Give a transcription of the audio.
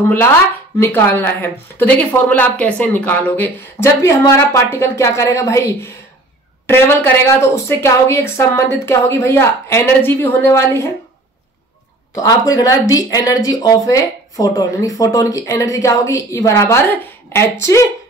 Formula निकालना है। तो देखिए फॉर्मूला आप कैसे निकालोगे। जब भी हमारा पार्टिकल क्या करेगा भाई, ट्रेवल करेगा, तो उससे क्या होगी, एक संबंधित क्या होगी भैया, एनर्जी भी होने वाली है। तो आपको लिखना है the energy of a photon, यानी फोटोन की एनर्जी क्या होगी, ई बराबर एच।